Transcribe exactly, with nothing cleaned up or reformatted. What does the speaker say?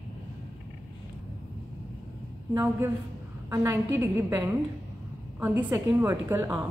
Now give a ninety degree bend on the second vertical arm.